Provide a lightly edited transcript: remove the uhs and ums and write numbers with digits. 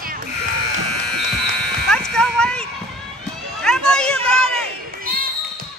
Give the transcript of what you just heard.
Let's go, White! Emily, you got it!